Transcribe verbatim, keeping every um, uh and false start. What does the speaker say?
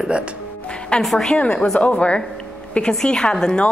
It. And for him, it was over because he had the knowledge.